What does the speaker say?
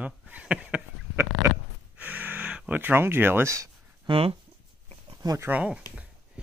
Huh? What's wrong, Jealous? Huh? What's wrong?